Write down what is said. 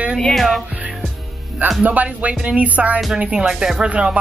You know, nobody's waving any signs or anything like that. President Obama.